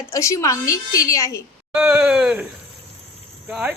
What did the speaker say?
अशी मागणी केली आहे. काय?